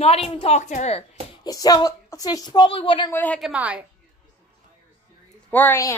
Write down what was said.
Not even talk to her. So she's probably wondering where the heck am I? Where I am.